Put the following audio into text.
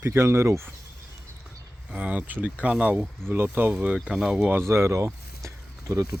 Piekielny Rów, czyli kanał wylotowy kanału A0, który tutaj.